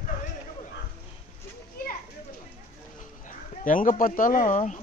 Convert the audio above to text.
எங்கே பார்த்தாலும்.